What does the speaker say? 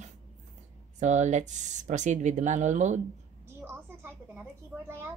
So let's proceed with the manual mode. Do you also type with another keyboard layout?